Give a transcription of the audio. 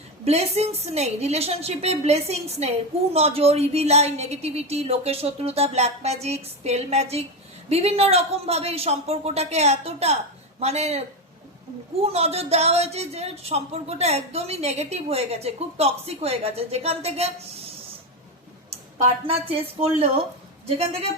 Blessings নেই রিলেশনশিপে, blessings নেই। কু নজর, evil I, negativity, লোকের শত্রুতা, black magic, spell magic, বিভিন্ন রকম ভাবে এই সম্পর্কটাকে এতটা মানে কু নজর দেওয়া হয়েছে যে সম্পর্কটা একদমই নেগেটিভ হয়ে গেছে, খুব টক্সিক হয়ে গেছে। যেখান থেকে পার্টনার চেস করলেও, যেখান থেকে।